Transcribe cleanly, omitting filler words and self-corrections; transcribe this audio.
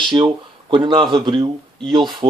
Nasceu quando a nave abriu e ele foi.